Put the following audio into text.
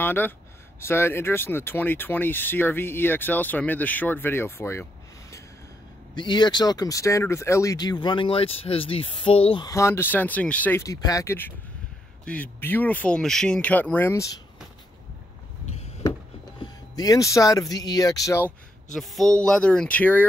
Honda. So I had interest in the 2020 CR-V EXL, so I made this short video for you. The EXL comes standard with LED running lights, has the full Honda Sensing safety package, these beautiful machine cut rims. The inside of the EXL is a full leather interior.